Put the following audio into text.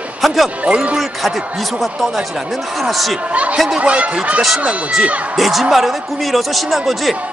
한편 얼굴 가득 미소가 떠나질 않는 하라 씨. 팬들과의 데이트가 신난 건지 내 집 마련의 꿈이 이뤄서 신난 건지.